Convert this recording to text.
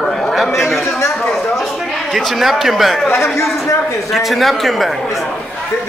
That man use his napkins, dog. Get your napkin back. Let him use his napkins. Get your napkin back.